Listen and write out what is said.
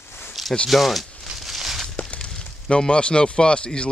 It's done. No muss, no fuss, easily